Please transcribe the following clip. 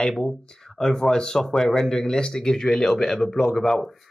Enable. Override software rendering list. It gives you a little bit of a blog about